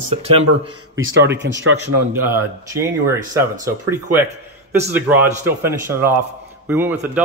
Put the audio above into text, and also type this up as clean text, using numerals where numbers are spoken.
September. We started construction on January 7th, so pretty quick. This is a garage, still finishing it off. We went with a